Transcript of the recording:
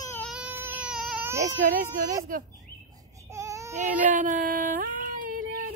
Let's go, let's go, let's go. ኤሊያና።